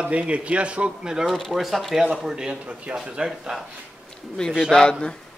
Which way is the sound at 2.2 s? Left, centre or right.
Centre.